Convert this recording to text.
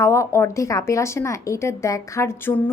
খাওয়া অর্ধেক আপেল আসে না, এটা দেখার জন্য।